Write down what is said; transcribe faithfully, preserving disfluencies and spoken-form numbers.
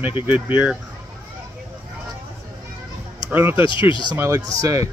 Make a good beer. I don't know if that's true. It's just something I like to say.